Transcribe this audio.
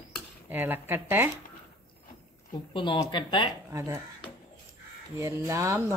ഇളക്കട്ടെ, ഉപ്പ് നോക്കട്ടെ. അതെ, എല്ലാം.